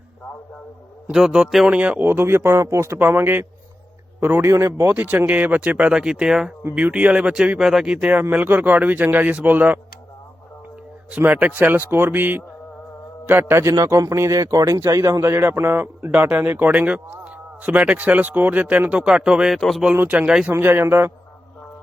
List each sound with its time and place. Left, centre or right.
1.1 s speech: centre
1.6 s speech: centre
2.0 s speech: right
4.4 s speech: right
4.9 s speech: centre
8.4 s a man's voice: right
11.3 s a man's voice: right
13.6 s a man's voice: right; by 19.5 s centre
19.5 s speech: centre
19.9 s a man's voice: right